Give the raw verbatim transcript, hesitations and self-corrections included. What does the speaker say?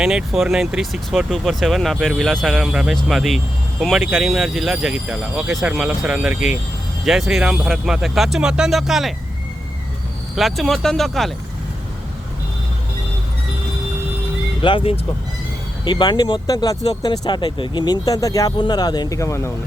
Nine eight four nine three six four two four seven. నా పేరు విలాసాగరం రమేష్, మాది ఉమ్మడి కరీంనగర్ జిల్లా, జగిత్యాల. ఓకే సార్, మళ్ళొకసారి అందరికీ జై శ్రీరామ్, భరత్ మాత. క్లచ్ మొత్తం దొక్కాలి, క్లచ్ మొత్తం దొక్కాలి. గ్లాస్ దించుకో. ఈ బండి మొత్తం క్లచ్ దొక్కితేనే స్టార్ట్ అవుతుంది. ఈ మింతంత గ్యాప్ ఉన్న రాదు, ఎంటికమన్నా ఉన్న.